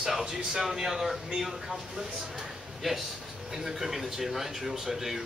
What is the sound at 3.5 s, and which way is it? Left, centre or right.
A man's voice, centre.